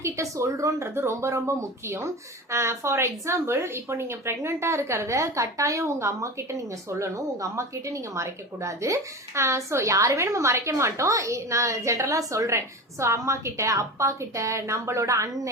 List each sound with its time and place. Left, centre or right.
0.0 s speech: right